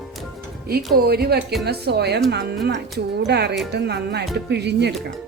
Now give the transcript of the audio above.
ഈ കോരി വയ്ക്കുന്ന സോയ നന്നായി ചൂടാറിയിട്ട് നന്നായിട്ട് പിഴിഞ്ഞെടുക്കണം.